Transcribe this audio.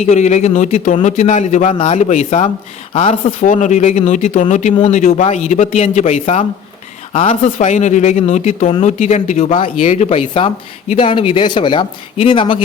ഒരു കിലോയ്ക്ക് 194 രൂപ 4 പൈസ. RSS 4-ന് ഒരു കിലോയ്ക്ക് 193 രൂപ 25 പൈസ. RSS 5-ന് ഒരു കിലോയ്ക്ക് 192 രൂപ 7 പൈസ. ഇതാണ് വിദേശ വില. ഇനി നമുക്ക്